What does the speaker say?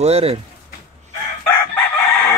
Sweater.